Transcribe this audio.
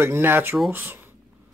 Naturals.